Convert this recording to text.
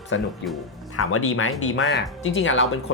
สนุกอยู่ ถามว่าดีไหมดีมาก จริงๆอ่ะเราเป็นคน